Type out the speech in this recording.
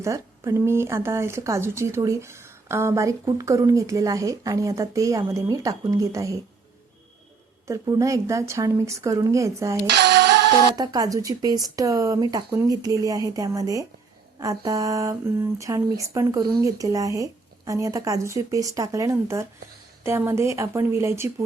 तर पण मी आता याच्या काजूची थोडी बारीक कूट करून घेतलेलं आहे आणि आता ते यामध्ये मी टाकून घेत आहे. तर पुन्हा एकदा छान मिक्स करून घ्यायचं आहे. तर आता काजूची पेस्ट मी टाकून घेतलेली आहे त्यामध्ये. आता छान मिक्स पण करून घेतलेलं आहे. आणि आता काजूची पेस्ट टाकल्यानंतर त्यामध्ये आपण विलायची पूड.